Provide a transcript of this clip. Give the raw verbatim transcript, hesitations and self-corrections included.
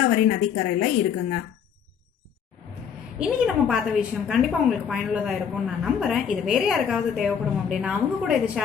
கோதாவரி நதிக்கரையில் இருக்குங்க. இன்னைக்கு நம்ம பார்த்த விஷயம் கண்டிப்பாக உங்களுக்கு பயனுள்ளதாக இருக்கும்னு நான் நம்புறேன். இது வேற யாருக்காவது தேவைப்படும் அப்படின்னா அவங்க கூட இதை ஷேர்.